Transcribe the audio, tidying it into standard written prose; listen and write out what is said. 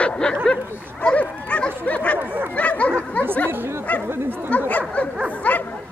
Весь мир живет по двойным стандартам.